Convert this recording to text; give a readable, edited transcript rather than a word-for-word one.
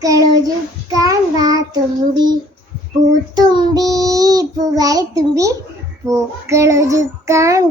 പൂക്കളൊരുക്കാൻ വാ തുമ്പി, പൂത്തുമ്പി പൂവാലിത്തുമ്പി, പൂക്കളൊരുക്കാൻ.